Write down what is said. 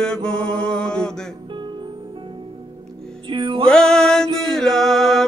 Débordé. Tu Oindis la.